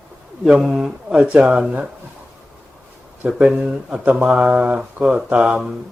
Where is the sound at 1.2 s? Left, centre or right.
Right.